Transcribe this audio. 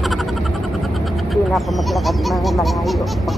Hindi na ako maglakad ng malayo.